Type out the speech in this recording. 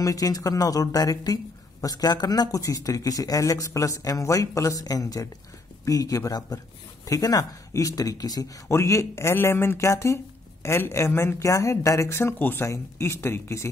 में चेंज करना हो तो डायरेक्ट ही बस क्या करना, कुछ इस तरीके से L x plus M y plus N z P के बराबर, ठीक है ना, इस तरीके से। और ये L M N क्या थे, L M N क्या है, डायरेक्शन कोसाइन, इस तरीके से।